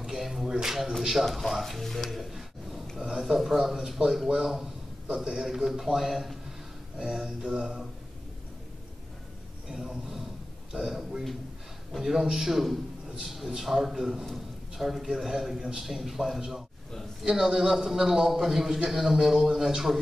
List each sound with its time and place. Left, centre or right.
0.0 s a sound: centre
0.5 s speech: centre
1.2 s a man's voice: centre
9.7 s a man's voice: centre